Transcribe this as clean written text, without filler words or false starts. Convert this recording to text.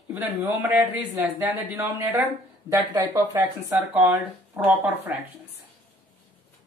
If the numerator is less than the denominator, that type of fractions are called proper fractions.